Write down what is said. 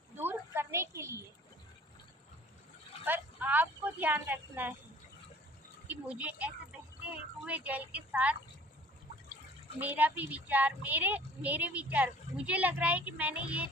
दूर करने के लिए। पर आपको ध्यान रखना है कि मुझे ऐसे बहते हुए जल के साथ मेरा भी विचार, मेरे विचार, मुझे लग रहा है कि मैंने ये।